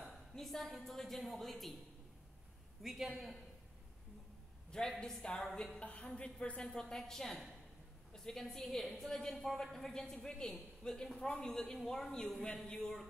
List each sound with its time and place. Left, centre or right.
0.3 s a woman's voice: centre
2.8 s a woman's voice: centre
4.6 s a man's voice: centre
5.8 s a woman's voice: left